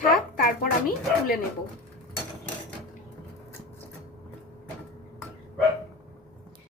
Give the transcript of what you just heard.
থাক, তারপর আমি তুলে নেব।